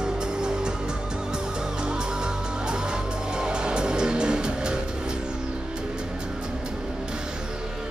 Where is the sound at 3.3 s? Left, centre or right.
Right.